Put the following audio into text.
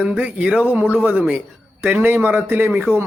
இரவு முழுவதுமே தென்னை மரத்திலே மிகவும்